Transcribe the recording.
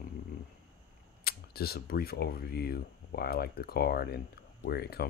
Just a brief overview why I like the card and where it comes.